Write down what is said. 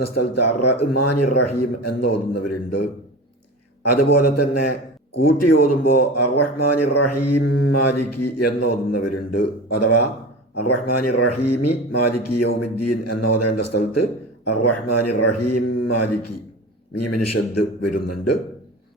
സ്ഥലത്ത് അർ-റഹ്മാനി റഹീം എന്നോതുന്നവരുണ്ട്. അതുപോലെ തന്നെ കൂട്ടി ഓതുമ്പോൾ അർ-റഹ്മാനി റഹീം മാലിക്കി എന്നോതുന്നവരുണ്ട്. അഥവാ അർ-റഹ്മാനി റഹീമി മാലിക്കി യൗമിദ്ദീൻ എന്നോതേണ്ട സ്ഥലത്ത് അർ-റഹ്മാനി റഹീം മാലിക്കി, മീമിന് ഷദ്ദ് വരുന്നുണ്ട്.